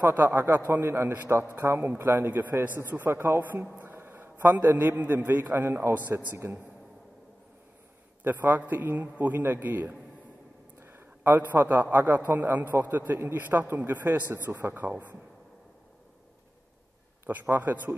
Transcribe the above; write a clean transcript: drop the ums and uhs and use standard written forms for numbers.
Vater Agathon in eine Stadt kam, um kleine Gefäße zu verkaufen, fand er neben dem Weg einen Aussätzigen. Der fragte ihn, wohin er gehe. Altvater Agathon antwortete, in die Stadt, um Gefäße zu verkaufen. Da sprach er zu